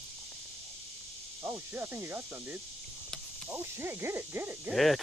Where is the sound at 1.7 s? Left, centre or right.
Right.